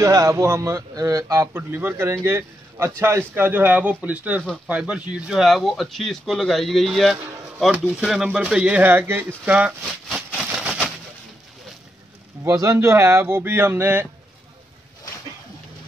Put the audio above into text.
जो है वो हम आपको डिलीवर करेंगे। अच्छा, इसका जो है वो polyester fibre sheet जो है वो अच्छी इसको लगाई गई है। और दूसरे नंबर पे ये है कि इसका वज़न जो है वो भी हमने।